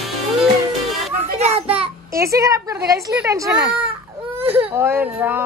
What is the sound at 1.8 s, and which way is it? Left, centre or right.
Speech, centre.